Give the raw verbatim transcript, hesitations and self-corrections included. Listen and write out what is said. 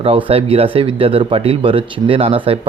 Raosaheb Girase, Vidyadhar Patil, Bharat Shinde, Nanasaheb.